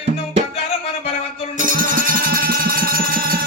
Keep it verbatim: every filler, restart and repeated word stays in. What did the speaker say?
ఉన్నాము, బంగారం మన బలవంతులు.